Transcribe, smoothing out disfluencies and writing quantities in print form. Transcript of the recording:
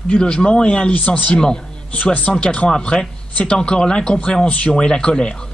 Du logement et un licenciement. 64 ans après, c'est encore l'incompréhension et la colère.